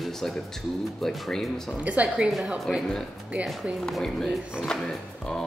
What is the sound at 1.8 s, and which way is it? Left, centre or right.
Speech, centre.